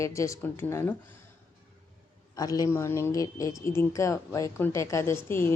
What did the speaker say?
చేసుకుంటున్నాను. Early morning ఇది ఇంకా వైకుంఠ ఏకాదశి.